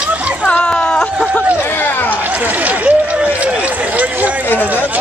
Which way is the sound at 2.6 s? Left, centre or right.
Right.